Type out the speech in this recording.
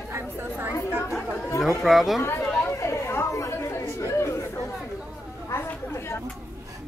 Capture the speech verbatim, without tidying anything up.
I'm so sorry. No problem.